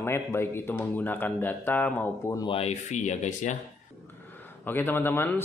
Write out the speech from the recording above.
Baik itu menggunakan data maupun WiFi ya guys ya. Oke teman-teman,